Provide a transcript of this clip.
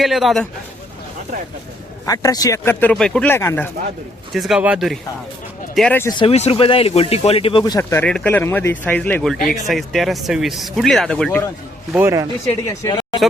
गेले हो दादा? 1871 रुपये. कुठला आहे कांदा? तिसगाव बहादुरी. 1326 रुपये जाईल गोल्टी. क्वालिटी बघू शकता, रेड कलर मध्ये साईजला आहे गोल्टी, एक साईज. 1326. कुठली दादा गोल्टी? बोर.